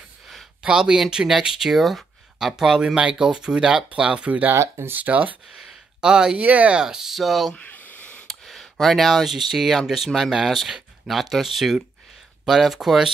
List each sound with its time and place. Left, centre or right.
0.7 s speech: centre
2.3 s speech: centre
4.6 s speech: right
4.9 s speech: right
5.6 s a sound: centre
6.4 s speech: right
6.8 s speech: centre
7.5 s a sound: left
8.3 s cutlery: centre
9.8 s speech: centre